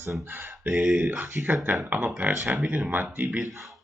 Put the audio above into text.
Hakikaten ama Perşembe günü maddi bir